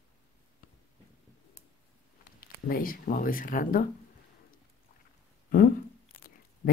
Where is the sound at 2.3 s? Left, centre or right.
Left.